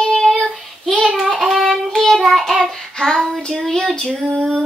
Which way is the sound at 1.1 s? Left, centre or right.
Centre.